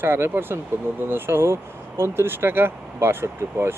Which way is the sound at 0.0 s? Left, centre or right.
Right.